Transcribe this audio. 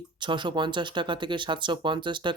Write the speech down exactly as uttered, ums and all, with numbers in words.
ছশো পঞ্চাশ টাকা থেকে সাতশো পঞ্চাশ টাকা।